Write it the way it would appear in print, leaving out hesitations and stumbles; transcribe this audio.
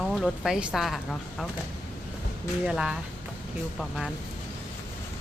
รถไฟช้าเนาะ เฮาก็มีเวลาอยู่ประมาณ